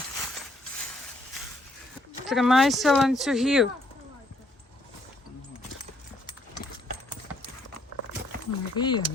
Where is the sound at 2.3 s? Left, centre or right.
Centre.